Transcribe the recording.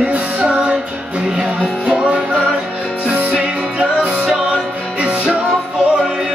This time we have four night to sing the song. It's all for you.